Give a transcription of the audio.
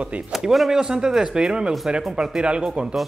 Tips. Y bueno amigos, antes de despedirme me gustaría compartir algo con todos.